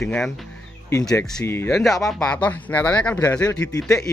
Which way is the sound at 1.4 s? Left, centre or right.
Left.